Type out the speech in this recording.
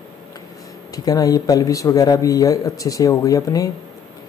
ठीक है ना। ये पेल्विस वगैरह भी ये अच्छे से हो गई अपनी।